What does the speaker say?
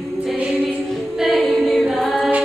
Baby, baby, right.